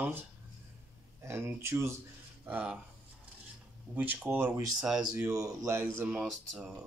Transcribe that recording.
And choose which color, which size you like the most.